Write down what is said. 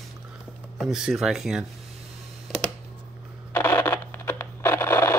Let me see if I can.